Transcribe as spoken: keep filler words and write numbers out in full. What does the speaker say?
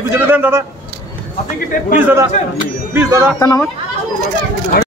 যেতে দেন দাদা, প্লিজ দাদা, প্লিজ দাদা।